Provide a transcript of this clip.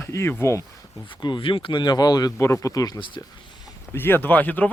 І ВОМ, ввімкнення валу відбору потужності. Є два гідровиходи.